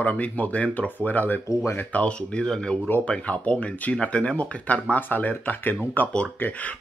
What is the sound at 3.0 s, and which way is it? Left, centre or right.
Speech, left.